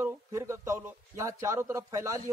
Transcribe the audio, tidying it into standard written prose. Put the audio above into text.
फिर तौलो, यहाँ चारों तरफ फैला लियो।